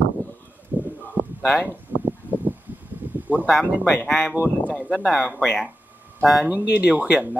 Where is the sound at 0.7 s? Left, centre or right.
Right.